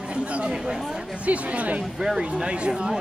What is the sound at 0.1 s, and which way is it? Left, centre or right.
Chatter, right.